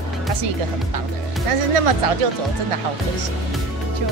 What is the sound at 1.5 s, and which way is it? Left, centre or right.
Speech, right.